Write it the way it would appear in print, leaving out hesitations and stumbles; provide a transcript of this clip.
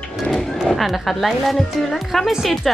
Nou, dan gaat Leila natuurlijk. Ga maar zitten.